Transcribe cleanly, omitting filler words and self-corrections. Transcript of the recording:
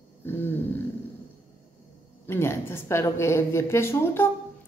Niente, spero che vi è piaciuto.